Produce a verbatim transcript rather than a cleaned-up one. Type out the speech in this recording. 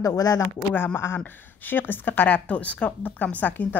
Wadaadan ku ogaha ma ahan, shiiq iska qaraabto, iska dadka masaakiinta.